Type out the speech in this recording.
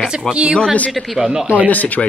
It's a few hundred of people. Well, not in this situation.